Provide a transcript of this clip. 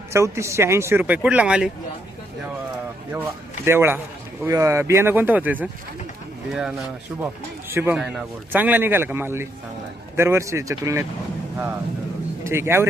3480 रुपये. कुठला माल आहे? देवळा. देवळा. बियाणं कोणतं होतं याचं? बियाणं शुभम. शुभम. China gold. चांगला निघाला का माल? चांगला आहे. दरवर्षीच्या तुलनेत? हा, दरवर्षी. ठीक आहे.